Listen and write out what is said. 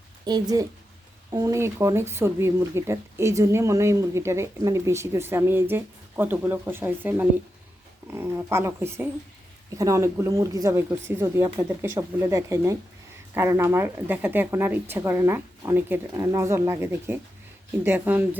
এই যে অনেক অনেক চর্বি মুরগিটা, এই জন্যে মনে হয় এই মুরগিটারে মানে বেশি ধরছে। আমি এই যে কতগুলো খোসা হয়েছে, মানে পালক হয়েছে। এখানে অনেকগুলো মুরগি জবাই করছি, যদি আপনাদেরকে সবগুলো দেখাই নাই, কারণ আমার দেখাতে এখন আর ইচ্ছা করে না, অনেকের নজর লাগে দেখে। কিন্তু এখন।